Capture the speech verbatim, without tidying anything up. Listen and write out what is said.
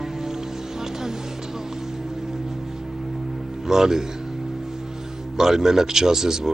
Վարդան, թող։ Մարի, Մարի, մենակ չասես, որ։